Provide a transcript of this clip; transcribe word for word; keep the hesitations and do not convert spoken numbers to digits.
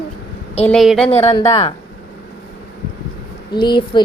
ഇലയുടെ നിറം എന്താ? ലീഫ്.